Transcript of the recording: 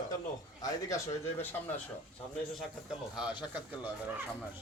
আর এদিকে আসো, এই যে এবার সামনে আসো। সামনে এসে সাক্ষাৎকার। হ্যাঁ, সাক্ষাৎকার এবার সামনে আসো।